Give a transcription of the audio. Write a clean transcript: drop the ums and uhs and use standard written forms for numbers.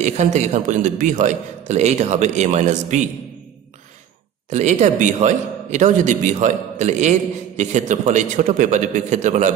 এখান থেকে এখান পর্যন্ত বি হয়, তাহলে এইটা হবে এ মাইনাস বি। তাহলে এটা বি হয়, এটাও যদি বি হয়, তাহলে এর যে ক্ষেত্রফল, এই ছোট পেপারের ক্ষেত্রফল হবে।